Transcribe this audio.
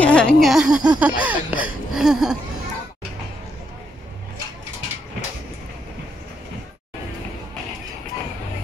樣噶。